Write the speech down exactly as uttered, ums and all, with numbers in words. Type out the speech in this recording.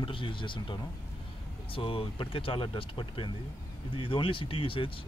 Kilometres use చేస్తుంటాను. So ఇప్పటికే చాలా డస్ట్ పట్టిపోయింది. ఇది ఇది only city usage.